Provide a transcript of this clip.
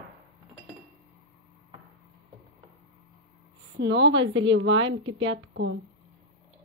Снова заливаем кипятком.